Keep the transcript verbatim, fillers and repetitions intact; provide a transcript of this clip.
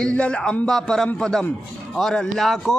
इल्लल अम्बा परम पदम, और अल्लाह को।